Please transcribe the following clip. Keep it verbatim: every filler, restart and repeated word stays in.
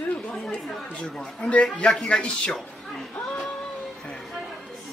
じゅうごねんですか。じゅうごねん。ほんで焼きが一升。えー。